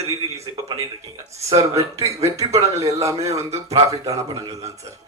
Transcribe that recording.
Re release இப்போ பண்ணிட்டு இருக்கீங்க? சார், வெற்றி படங்கள் எல்லாமே வந்து ப்ராஃபிட்டான படங்கள் தான் சார்.